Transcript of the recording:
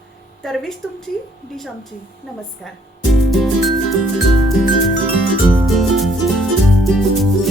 तर विश तुमची, डिश आमची. नमस्कार.